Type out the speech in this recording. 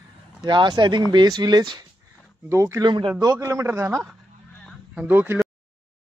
यहाँ से I think base village 2 kilometre, 2 kilometre था ना, 2 किलो।